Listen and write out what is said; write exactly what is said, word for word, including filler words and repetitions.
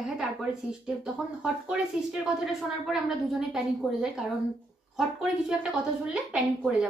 তারপরে সিস্টের, তখন হট করে সিস্টের কথাটা শোনার পরে আমরা দুজনে প্যানিক করে যাই, কারণ হট করে কিছু একটা কথা শুনলে প্যানিক করে যাওয়া।